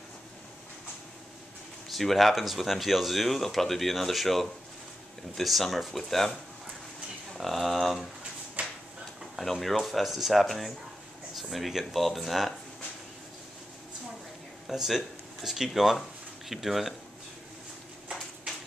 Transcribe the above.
See what happens with MTL Zoo. There'll probably be another show this summer with them. I know Mural Fest is happening, so maybe get involved in that. That's it. Just keep going. Keep doing it.